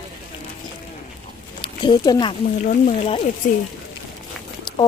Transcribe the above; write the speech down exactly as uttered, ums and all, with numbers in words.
ถือจนหนักมือล้นมือแล้ว เอฟ ซี